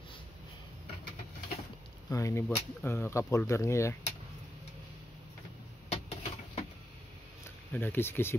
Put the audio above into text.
Nah, ini buat cup holdernya ya. Ada kisi-kisi.